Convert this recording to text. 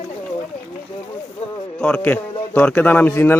Torke, torke danam isinna.